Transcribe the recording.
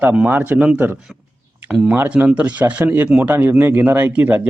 आता मार्चनंतर शासन एक मोठा निर्णय घेणार आहे की राज्य.